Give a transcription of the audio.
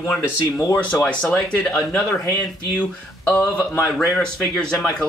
Wanted to see more, so I selected another hand few of my rarest figures in my collection.